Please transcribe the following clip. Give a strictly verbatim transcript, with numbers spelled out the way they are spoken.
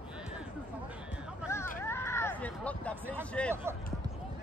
That's it, block that, please, Jim.